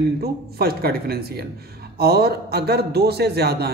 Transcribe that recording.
Into first का differential. और अगर दो से ज़्यादा।